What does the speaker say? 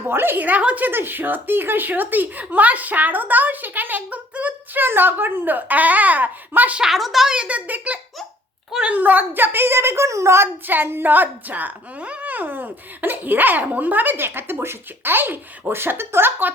বলে এরা হচ্ছে তো সতী গো সতী। মা শারদাও সেখানে একদম তুচ্ছ নগণ্য। হ্যাঁ, মা শারদাও এদের দেখলে করে লজ্জা পেয়ে যাবে গো, লজ্জা লজ্জা। মানে এরা এমন ভাবে দেখাতে বসেছে, এই ওর সাথে তোরা।